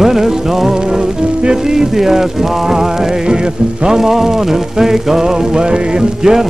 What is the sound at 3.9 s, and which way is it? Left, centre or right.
Music, centre.